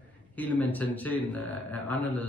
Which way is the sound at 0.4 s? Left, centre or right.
Centre.